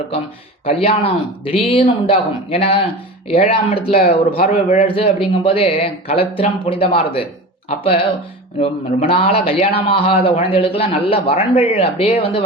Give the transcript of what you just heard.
இருக்கும். கல்யாணம் திடீர்னு உண்டாகும். ஏன்னா 7ஆம் இடத்துல ஒரு பார்வை விழருது அப்படிங்கும்போதே கலத்திரம் புனிதமாறுது. அப்போ ரொம்ப நாளாக கல்யாணமாகாத குழந்தைகளுக்கெல்லாம் நல்ல வரன்கள் அப்படியே வந்து.